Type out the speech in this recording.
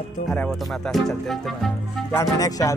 अरे वो तो मैं तो ऐसे चलते चलते यार मैंने एक शायर।